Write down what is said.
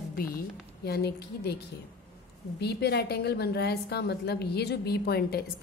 B, यानी कि देखिए बी पे राइट एंगल बन रहा है, इसका मतलब ये जो बी पॉइंट है इस।